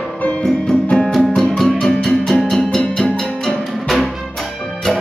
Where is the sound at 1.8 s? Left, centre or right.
Centre.